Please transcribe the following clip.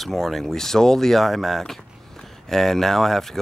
Morning. We sold the iMac, and now I have to go.